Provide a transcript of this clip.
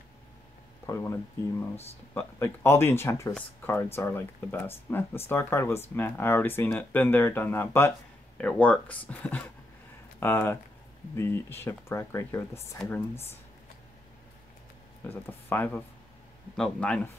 Probably one of the most, but like all the Enchantress cards are like the best. Meh, the star card was meh. I already seen it, been there, done that, but it works. The shipwreck right here with the sirens. Is that the 5 of? No, 9 of.